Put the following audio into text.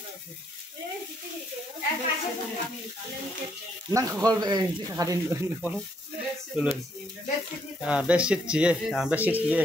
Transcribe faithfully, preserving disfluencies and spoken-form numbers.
Nang khol e khadin khol. Tulun. Ah, bedsheet chi e, ah, bedsheet chi e.